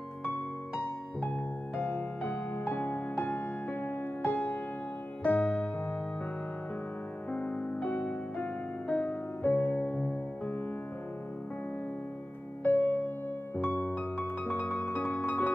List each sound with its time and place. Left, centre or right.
1.2 s music: left
7.2 s music: left
8.4 s music: left
12.6 s music: left